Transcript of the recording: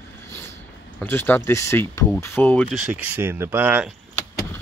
I've just had this seat pulled forward just so you can see in the back.